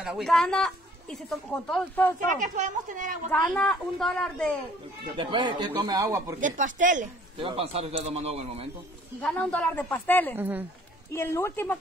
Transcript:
Gana y se toma con todo, todo, todo. ¿Será que podemos tener agua? Gana $1 de... Después que tome agua porque... De pasteles. Se va a pasar usted tomando agua en el momento. Gana $1 de pasteles. Y el último.